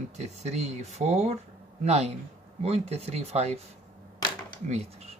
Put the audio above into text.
349.35 متر.